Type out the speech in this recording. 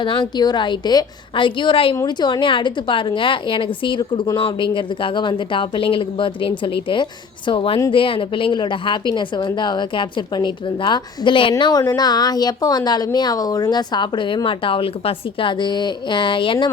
தான் க்யூர் ஆகிட்டு, அது க்யூர் ஆகி முடித்த உடனே அடுத்து பாருங்கள், எனக்கு சீர் கொடுக்கணும் அப்படிங்கிறதுக்காக வந்துட்டா, பிள்ளைங்களுக்கு பர்த்டேன்னு சொல்லிட்டு. ஸோ வந்து அந்த பிள்ளைங்களோட ஹாப்பினஸை வந்து அவள் கேப்சர் பண்ணிகிட்டு இருந்தா. இதில் என்ன ஒன்றுனா, எப்போ வந்தாலுமே அவள் ஒழுங்காக சாப்பிடவே மாட்டாள். அவளுக்கு பசிக்காது. என்ன.